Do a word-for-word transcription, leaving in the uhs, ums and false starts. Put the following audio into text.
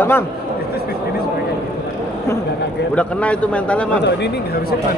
Mam. Ini supaya kayak gitu. Nggak kaget. Udah kena itu mentalnya, Mam. Ini ini harusnya.